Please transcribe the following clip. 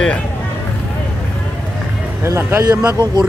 En la calle más concurrida.